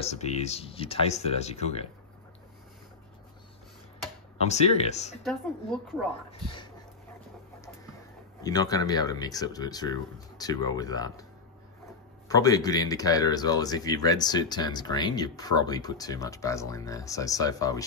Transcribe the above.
Recipe is you taste it as you cook it. I'm serious. It doesn't look right. You're not going to be able to mix it too well with that. Probably a good indicator as well is if your red suit turns green, you've probably put too much basil in there. So far we